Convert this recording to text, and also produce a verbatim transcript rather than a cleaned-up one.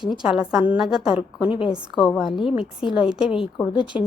చాలా సన్నగా తరుక్కొని వేసుకోవాలి. మిక్సీలో అయితే వేయకూడదు. చిన్న.